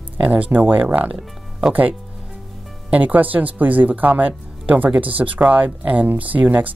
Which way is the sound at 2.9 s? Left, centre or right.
Right.